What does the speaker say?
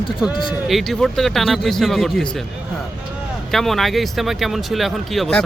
চলতেছে। 84 থেকে টানা আপনি ইজতেমা করতেছেন। হ্যাঁ। কেমন আগে ইজতেমা কেমন ছিল, এখন কি অবস্থা?